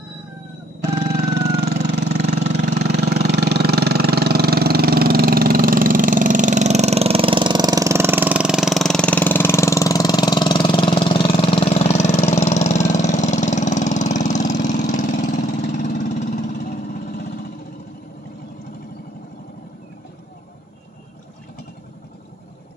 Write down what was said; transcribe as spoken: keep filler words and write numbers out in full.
(no speech)